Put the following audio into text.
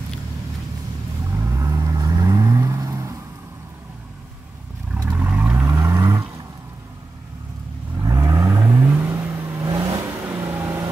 (no speech)